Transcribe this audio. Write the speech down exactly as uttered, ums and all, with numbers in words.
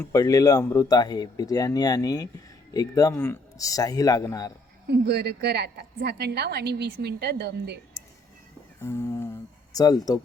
पडलेलं अमृत आहे. बिर्याणी आणि एकदम शाही लागणार. बरं कर आता, झाकण लाव आणि वीस मिनिटं दम दे. अं, चल तो.